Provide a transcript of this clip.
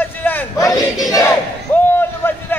बजरंग बली की जय। बोल बजरंग।